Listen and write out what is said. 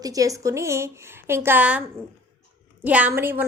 చేసుకుని ఇంకా యామిని.